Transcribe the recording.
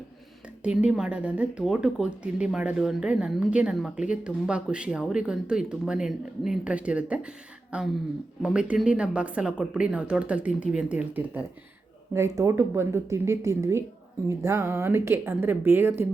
ತಿಂಡಿ ಮಾಡೋದಂದರೆ ತೋಟಕ್ಕೆ ಹೋಗಿ ತಿಂಡಿ ಮಾಡೋದು ಅಂದರೆ ನನಗೆ ನನ್ನ ಮಕ್ಕಳಿಗೆ ತುಂಬ ಖುಷಿ. ಅವರಿಗಂತೂ ಇದು ತುಂಬಾ ಇಂಟ್ರೆಸ್ಟ್ ಇರುತ್ತೆ. ಮಮ್ಮಿ ತಿಂಡಿನ ಬಾಕ್ಸಲ್ಲಿ ಕೊಟ್ಬಿಡಿ, ನಾವು ತೋಟದಲ್ಲಿ ತಿಂತೀವಿ ಅಂತ ಹೇಳ್ತಿರ್ತಾರೆ. ಹಾಗಾಗಿ ತೋಟಕ್ಕೆ ಬಂದು ತಿಂಡಿ ತಿಂದ್ವಿ ನಿಧಾನಕ್ಕೆ, ಅಂದರೆ ಬೇಗ ತಿಂದು.